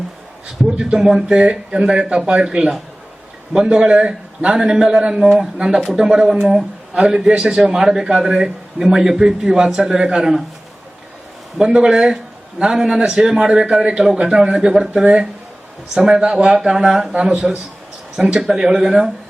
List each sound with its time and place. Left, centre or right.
0.8 s a man's voice: centre
11.5 s a man's voice: centre